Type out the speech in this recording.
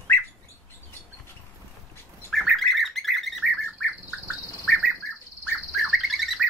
(no speech)